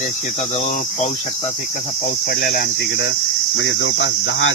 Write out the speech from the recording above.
शेताजवळ पाहू शकता ते कसा पाऊस पडलेला आहे आमच्या इकडं, म्हणजे जवळपास 10.